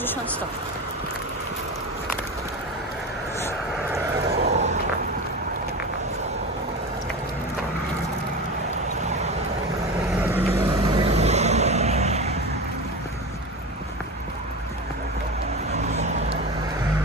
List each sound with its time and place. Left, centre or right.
4.4 s vehicle: right
10.2 s vehicle: centre
10.6 s vehicle: right
15.7 s vehicle: right